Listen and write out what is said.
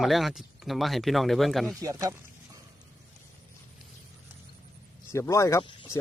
มาแล้งมาให้พี่น้องได้เบิ่งกัน เขียดครับ เสียบร้อยครับเสียบ